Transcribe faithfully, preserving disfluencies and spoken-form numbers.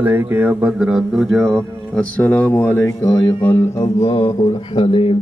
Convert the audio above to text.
عليك يا بدر الدجى، السلام عليك أيها الأواه الحليم.